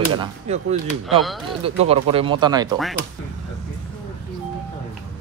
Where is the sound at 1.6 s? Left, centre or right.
Centre.